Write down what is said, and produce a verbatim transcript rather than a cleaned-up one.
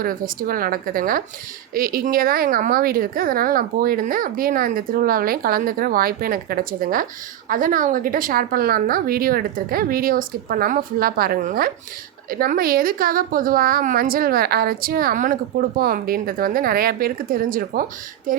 ஒரு ஃபெஸ்டிவல் நடக்குதுங்க. இங்கே தான் எங்கள் அம்மா வீடு இருக்குது. அதனால் நான் போயிருந்தேன். அப்படியே நான் இந்த திருவிழாவிலையும் கலந்துக்கிற வாய்ப்பு எனக்கு கிடச்சிதுங்க. அதை நான் உங்ககிட்ட ஷேர் பண்ணலான்னு தான் வீடியோ எடுத்திருக்கேன். வீடியோ ஸ்கிப் பண்ணாமல் ஃபுல்லாக பாருங்கள். நம்ம எதுக்காக பொதுவாக மஞ்சள் வ அரைச்சி அம்மனுக்கு கொடுப்போம் அப்படின்றது வந்து நிறையா பேருக்கு தெரிஞ்சிருக்கும். தெரி.